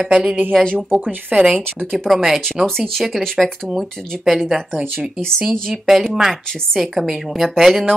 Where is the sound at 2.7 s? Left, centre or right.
Centre.